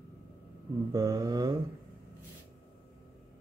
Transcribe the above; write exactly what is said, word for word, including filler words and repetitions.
Ba.